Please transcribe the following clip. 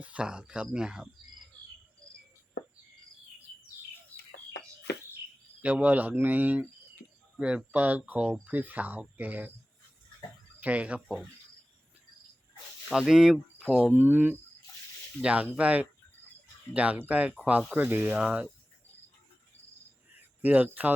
ศาสตร์ครับเนี่ยครับ แต่ว่าหลังนี้ เป็นบ้านของพี่สาวแกครับผม ตอนนี้ผม อยากได้ความช่วยเหลือ เรื่องข้าว